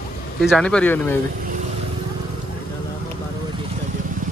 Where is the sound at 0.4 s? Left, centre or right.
Centre.